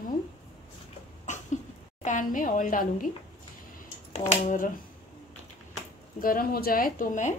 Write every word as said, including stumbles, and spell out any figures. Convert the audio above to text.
हूँ। पैन में ऑयल डालूंगी और गरम हो जाए तो मैं।